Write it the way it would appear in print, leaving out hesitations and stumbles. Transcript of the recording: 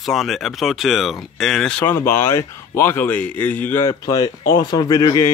Sonic Episode 2, and it's sponsored by Walkly. Is you guys play awesome video games.